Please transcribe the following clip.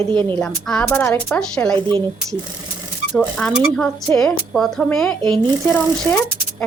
দিয়ে নিলাম, আবার আরেক পাশ সেলাই দিয়ে নিচ্ছি। তো আমি হচ্ছে প্রথমে এই নিচের অংশে।